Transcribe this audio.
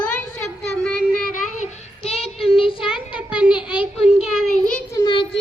दोन शब्द मांडणार आहे, ते तुम्ही शांतपणे ऐकून घ्यावे हीच माझी.